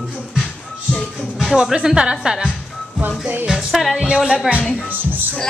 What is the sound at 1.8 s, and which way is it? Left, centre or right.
Speech, centre.